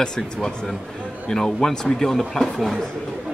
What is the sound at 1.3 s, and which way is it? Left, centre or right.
Speech, centre.